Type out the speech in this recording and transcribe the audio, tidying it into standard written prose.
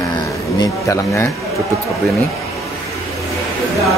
Nah, ini dalamnya sudut seperti ini.